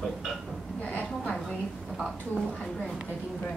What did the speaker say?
Yeah, at home I weigh about 213 grams.